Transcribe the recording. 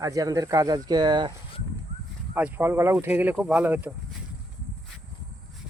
আজ আমাদের কাজ আজকে, আজ ফলগুলো উঠে গেলে খুব ভালো হতো।